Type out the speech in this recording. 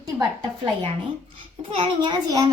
Butterfly ആണ് ഇത്. ഞാൻ ഇങ്ങനെ ചെയ്യാൻ.